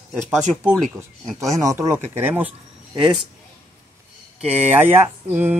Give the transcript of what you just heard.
Espacios públicos. Entonces nosotros lo que queremos es que haya un